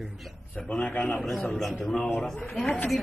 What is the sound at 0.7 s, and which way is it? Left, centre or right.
Speech, left.